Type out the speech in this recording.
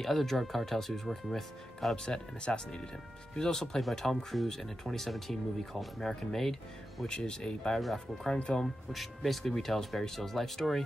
The other drug cartels he was working with got upset and assassinated him. He was also played by Tom Cruise in a 2017 movie called American Made, which is a biographical crime film, which basically retells Barry Seal's life story.